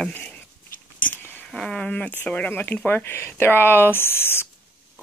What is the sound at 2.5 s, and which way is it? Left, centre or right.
Speech, left.